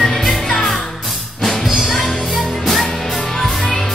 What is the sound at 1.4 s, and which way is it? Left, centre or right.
Music, centre.